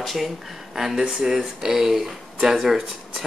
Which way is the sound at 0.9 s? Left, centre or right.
Centre.